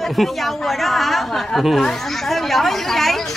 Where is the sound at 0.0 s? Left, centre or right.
Centre.